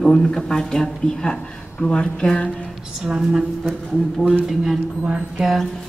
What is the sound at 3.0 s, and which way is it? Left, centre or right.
Speech, centre.